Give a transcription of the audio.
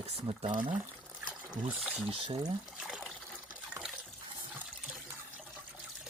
Сметана густішає.